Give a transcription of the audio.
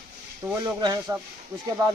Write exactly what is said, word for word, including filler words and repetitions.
तो वो लोग रहे सब। उसके बाद।